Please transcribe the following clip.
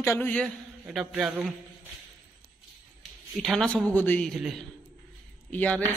ଚାଲୁଛେ। ଏଟା prayer room. ଇଠାନା ସବୁ ଗଦେଇ ଦେଇଥିଲେ। ଇଆରେ।